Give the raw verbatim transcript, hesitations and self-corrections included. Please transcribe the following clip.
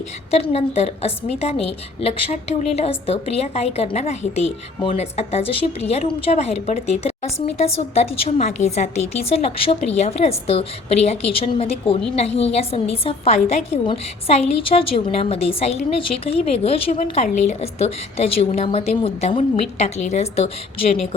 तर नंतर अस्मिताने लक्षात ठेवलेलं असतं प्रिया काय करणार आहे ते. म्हणूनच आता जशी प्रिया रूमच्या बाहेर पडते तर अस्मितासुद्धा तिच्या मागे जाते. तिचं लक्ष प्रियावर असतं. प्रिया किचनमध्ये कोणी नाही या संधीचा फायदा घेऊन सायलीच्या जीवनामध्ये, सायलीने जे काही वेगळं जीवन काढलेलं असतं त्या जीवनामध्ये मुद्दामून मीठ टाकलेलं असतं, जेणेकरून.